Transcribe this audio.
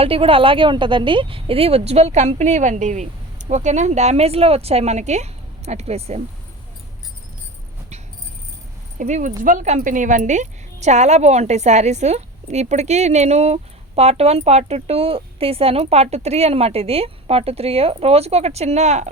Quality కూడా అలాగే ఉంటుందండి. ఇది ఉజ్వల్ కంపెనీ ఇవ్వండి ఇవి, ఓకేనా? డ్యామేజ్లో వచ్చాయి మనకి, అటుకు వేసాము. ఇవి ఉజ్వల్ కంపెనీ ఇవ్వండి, చాలా బాగుంటాయి శారీస్. ఇప్పటికి నేను పార్ట్ 1, పార్ట్ 2 తీసాను, పార్ట్ 3 అనమాట ఇది. పార్ట్ 3 రోజుకు ఒక చిన్న